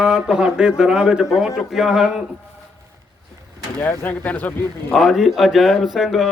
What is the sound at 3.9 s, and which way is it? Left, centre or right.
Speech, left.